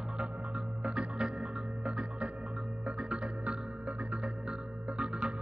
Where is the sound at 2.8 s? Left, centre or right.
Right.